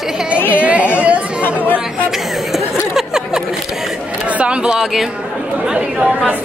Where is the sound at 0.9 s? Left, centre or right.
Right.